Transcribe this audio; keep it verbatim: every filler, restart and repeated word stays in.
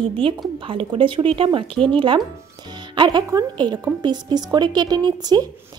দিয়ে খুব ভালো করে ছুরিটা মাখিয়ে নিলাম। আর এখন এইরকম পিস পিস করে কেটে নিচ্ছি।